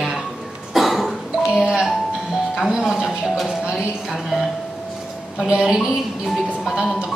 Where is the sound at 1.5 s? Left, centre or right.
Centre.